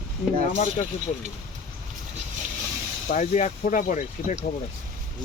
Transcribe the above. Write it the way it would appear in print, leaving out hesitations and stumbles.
আমার কাছে পড়বে, পাইপে এক ফোঁটা পড়ে সেটাই খবর আছে।